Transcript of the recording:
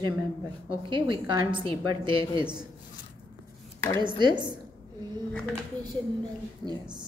Remember, okay, we can't see, but there is. What is this? Rupee symbol. Yes.